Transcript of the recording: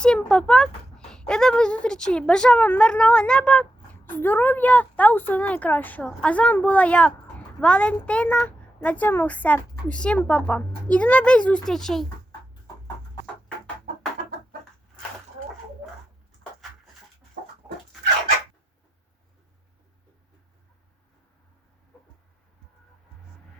Всім па-па і до нових зустрічей. Бажаю вам мирного неба, здоров'я та усього найкращого. А з вами була я, Валентина. На цьому все. Усім па-па. І до нових зустрічей.